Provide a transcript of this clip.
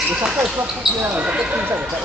The shutter is not put here, the shutter inside the bag.